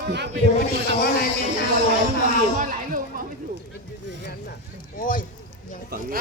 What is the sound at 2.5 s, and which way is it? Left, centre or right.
Speech, right.